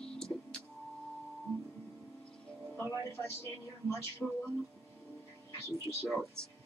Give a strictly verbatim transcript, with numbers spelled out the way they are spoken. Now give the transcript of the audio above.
All right if I stand here and watch for a while? Suit yourself.